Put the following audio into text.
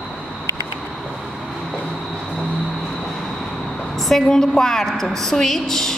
Segundo quarto, suíte.